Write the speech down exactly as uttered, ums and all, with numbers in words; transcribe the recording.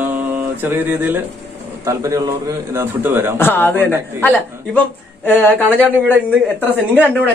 ചെറിയ രീതിയിൽ താല്പര്യമുള്ളവർക്ക് ഇതിനകത്തോട്ട് വരാം. അത് തന്നെ. അല്ല, ഇപ്പം കണ്ണചേട്ടൻ ഇവിടെ ഇന്ന് എത്ര നിങ്ങൾ രണ്ടും കൂടെ.